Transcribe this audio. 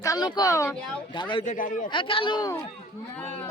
কালু কো? দাদা ওইটা গাড়ি। এ কালু।